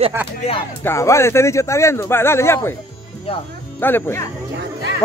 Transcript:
Cabal, este bicho está viendo. Va, dale ya pues. Ya. Dale pues.